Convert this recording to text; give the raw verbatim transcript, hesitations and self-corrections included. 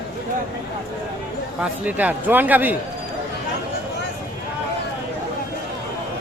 পাঁচ লিটার। জোয়ান গাভি।